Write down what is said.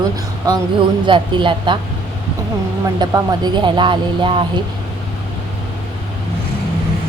घेऊन जातील. आता मंडपामध्ये घ्यायला आलेल्या आहे.